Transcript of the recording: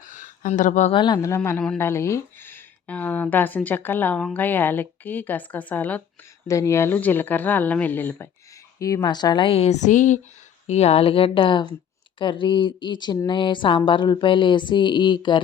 అందరూ బాగోవాలి, అందులో మనం ఉండాలి. దాల్చిన చెక్క, లవంగ, యాలక్కి, గసగసాలు, ధనియాలు, జీలకర్ర, అల్లం వెల్లుల్లిపాయ ఈ మసాలా వేసి, ఈ ఆలుగడ్డ కర్రీ, ఈ చిన్న సాంబార్ ఉల్లిపాయలు వేసి ఈ కర్రీ.